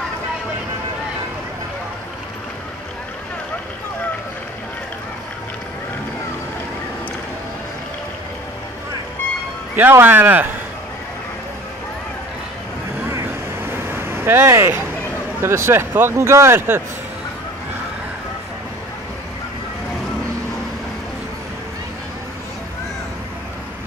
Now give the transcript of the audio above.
Yo, Anna. Hey, gonna say, looking good.